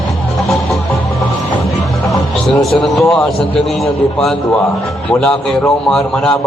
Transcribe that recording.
Sunod-sunod po ang Santo Niño de Padua mula kay Romar Manaba.